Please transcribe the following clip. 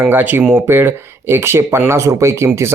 रंगाची मोपेड, 150 रुपये किमतीचा.